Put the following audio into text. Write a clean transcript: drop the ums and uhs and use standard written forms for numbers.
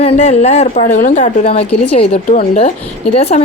വേണ്ട എല്ലാ ഏർപ്പാടുകളും കാട്ടൂരാൻ വക്കീൽ ചെയ്തിട്ടുമുണ്ട്. ഇതേ സമയം.